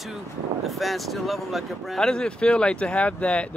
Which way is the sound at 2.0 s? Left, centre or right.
Centre.